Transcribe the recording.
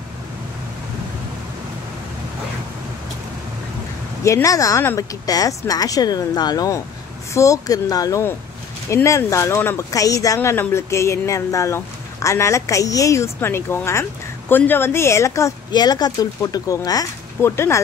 என்னதான் நம்ம கிட்ட ஸ்மாஷர் இருந்தாலும் ஃபோக் இருந்தாலும் என்ன இருந்தாலும் நம்ம கை தாங்க நம்மளுக்கு என்ன இருந்தாலும். அதனால் கையே யூஸ் பண்ணிக்கோங்க. கொஞ்சம் வந்து ஏலக்காய் தூள் போட்டுக்கோங்க. போட்டு நல்லா.